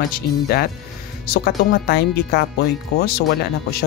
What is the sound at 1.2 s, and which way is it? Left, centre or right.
Speech, left.